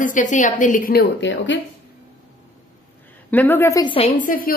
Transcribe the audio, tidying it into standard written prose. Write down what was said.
Steps हैं ये आपने लिखने होते हैं। ओके, मेमोग्राफिक साइंस if ये।